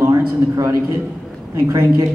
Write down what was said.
Lawrence in The Karate Kid, and Crane Kick.